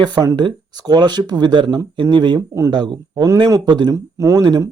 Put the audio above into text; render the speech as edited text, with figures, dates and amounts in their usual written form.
Fund, scholarship വിതരണം എന്നിവയും ഉണ്ടാകും. 1:30-നും 3-നും.